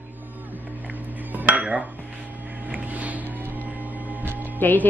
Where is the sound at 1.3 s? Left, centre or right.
Right.